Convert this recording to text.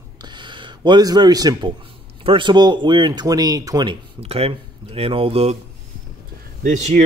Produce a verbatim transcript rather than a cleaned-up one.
Well, it's very simple. First of all, we're in twenty twenty, okay? And although this year